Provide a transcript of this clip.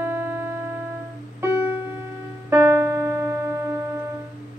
(no speech)